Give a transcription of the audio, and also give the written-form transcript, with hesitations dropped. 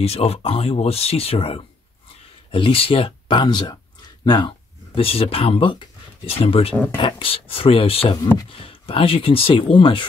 Of I Was Cicero, Alicia Banza. Now, this is a Pan book. It's numbered X307, but as you can see, almost